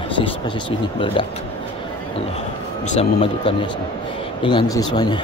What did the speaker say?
Siswa-siswinya meledak. Allah bisa memajukan Yayasan dengan siswanya.